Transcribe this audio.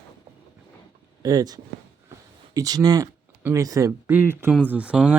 Evet. İçine neyse, bir videomuzun sonuna.